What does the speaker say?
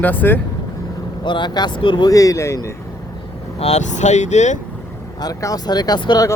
আছে, ওরা কাজ করবো এই লাইনে, আর সাইডে আর কাউসারে কাজ করার।